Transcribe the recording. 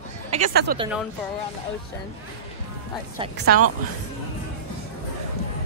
I guess that's what they're known for. We're on the ocean. That checks out.